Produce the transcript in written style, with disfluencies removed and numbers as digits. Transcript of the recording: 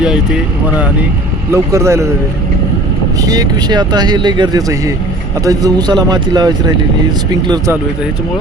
आहे ते होणार आणि लवकर जायला जाईल. ही एक विषय आता हे लय गरजेचं आहे. हे आता इथं ऊसाला माती लावायची राहिलेली, स्प्रिंकलर चालू आहे, तर ह्याच्यामुळं.